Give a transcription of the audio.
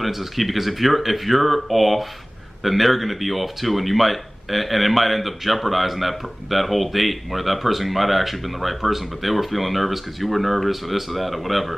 Is key, because if you're off, then they're going to be off too, and you might, and it might end up jeopardizing that whole date where that person might have actually been the right person, but they were feeling nervous because you were nervous or this or that or whatever.